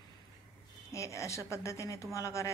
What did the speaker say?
हे अशा पद्धतीने तुम्हाला करायचं.